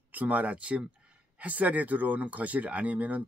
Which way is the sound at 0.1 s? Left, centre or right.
Right.